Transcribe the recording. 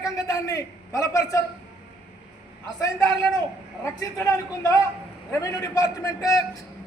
రకంగా దాన్ని బలపరచరు. అసైన్దారులను రక్షించడానికి ఉందా రెవెన్యూ డిపార్ట్మెంటే?